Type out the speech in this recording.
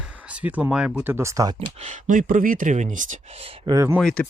Світло має бути достатньо. Ну і провітрюваність. В моїй